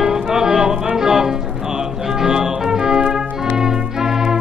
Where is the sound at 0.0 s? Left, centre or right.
Centre.